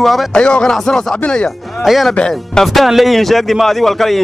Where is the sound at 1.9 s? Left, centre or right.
Centre.